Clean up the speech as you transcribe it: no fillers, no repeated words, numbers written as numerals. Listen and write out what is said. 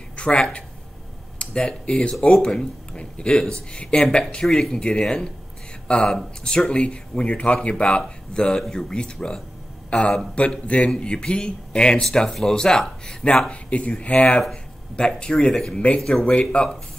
Tract that is open, I mean, it is, and bacteria can get in. Certainly when you're talking about the urethra, but then you pee and stuff flows out. Now, if you have bacteria that can make their way up